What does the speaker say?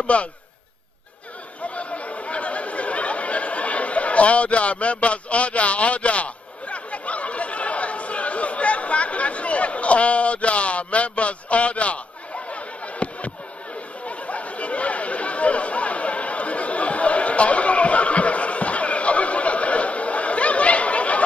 Members. Order, members, order, order. Order, members, order.